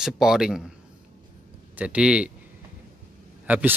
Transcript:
sporing. Jadi habis